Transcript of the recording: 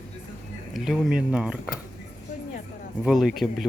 Люмінарк. Велике блюдо.